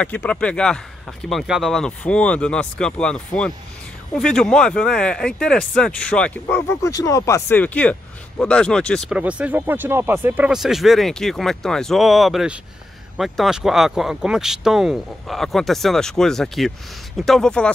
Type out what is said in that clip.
Aqui para pegar a arquibancada lá no fundo, nosso campo lá no fundo. Um vídeo móvel, né? É interessante o choque. Vou continuar o passeio aqui, vou dar as notícias para vocês, vou continuar o passeio para vocês verem aqui como é que estão as obras, como é que estão acontecendo as coisas aqui. Então vou falar